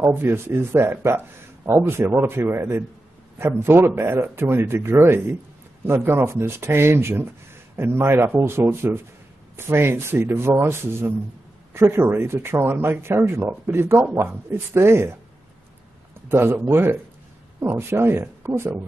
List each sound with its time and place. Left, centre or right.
0.0 s a man's voice: right
16.3 s a man's voice: right